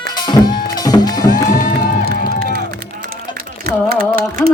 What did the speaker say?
저.